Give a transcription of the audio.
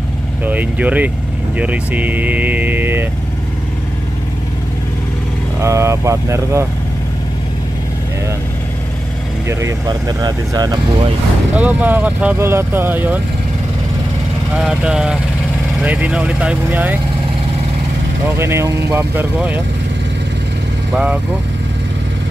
So injury si partner ko. Ayan. Injury yung partner natin sa hanap buhay. Hello mga ka-travel at ayun. At ready na ulit tayo bumiyahe. Okay na yung bumper ko, ayan. Bago.